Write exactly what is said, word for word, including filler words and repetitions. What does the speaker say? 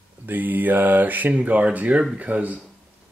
The uh, shin guards here, because